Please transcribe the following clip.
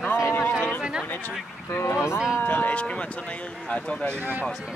Tell ice cream. I told her I didn't know if I was coming.